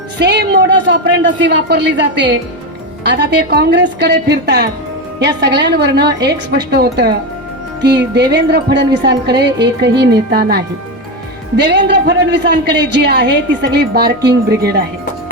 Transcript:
Same modus operandi वापरली जाते. आता ते काँग्रेसकडे फिरतात. या सगळ्यांवरनं एक स्पष्ट होतं की देवेंद्र फडणवीसांकडे एकही नेता नाही. देवेंद्र फडणवीसांकडे जी आहे ती सगळी बार्किंग ब्रिगेड आहे.